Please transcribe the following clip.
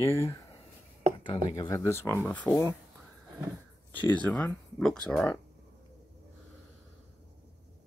New. I don't think I've had this one before. Cheers, everyone. Looks alright.